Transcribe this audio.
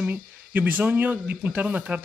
Io ho bisogno di puntare una carta.